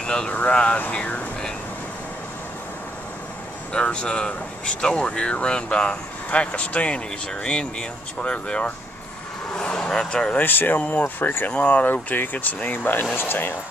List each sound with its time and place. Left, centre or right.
0.0 s vehicle: centre
0.3 s speech: left
3.7 s speech: left
8.2 s speech: left
9.5 s vehicle: centre
10.3 s speech: left
11.5 s speech: left
11.8 s speech: left